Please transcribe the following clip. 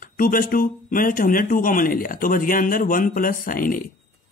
2 plus 2 में हमने 2 common ले लिया तो बच गया अंदर 1 प्लस साइन ए।